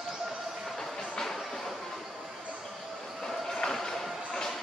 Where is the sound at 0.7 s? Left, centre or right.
Centre.